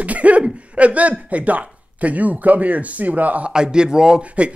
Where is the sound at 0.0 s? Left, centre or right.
Right.